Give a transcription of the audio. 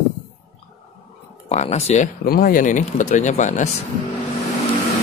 Panas ya, lumayan ini baterainya panas.